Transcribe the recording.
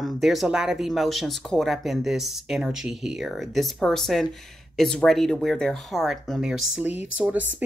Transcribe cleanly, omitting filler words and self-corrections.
There's a lot of emotions caught up in this energy here. This person is ready to wear their heart on their sleeve, so to speak.